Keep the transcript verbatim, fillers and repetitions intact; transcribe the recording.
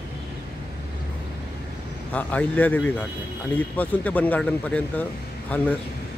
हा अहिल्यादेवी घाट आहे आणि इथपासून ते बन गार्डनपर्यंत हा न.